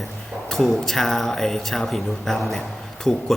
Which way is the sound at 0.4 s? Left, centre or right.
Centre.